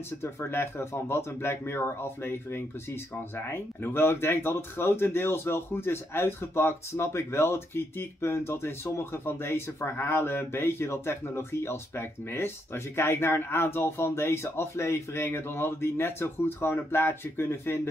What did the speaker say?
Te verleggen van wat een Black Mirror aflevering precies kan zijn. En hoewel ik denk dat het grotendeels wel goed is uitgepakt, snap ik wel het kritiekpunt dat in sommige van deze verhalen een beetje dat technologie aspect mist. Als je kijkt naar een aantal van deze afleveringen, dan hadden die net zo goed gewoon een plaatsje kunnen vinden.